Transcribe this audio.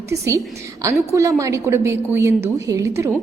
ಗುರುತಿಸಿ ಅನುಕೂಲ ಮಾಡಿಕೊಡಬೇಕು ಎಂದು ಹೇಳಿದರು.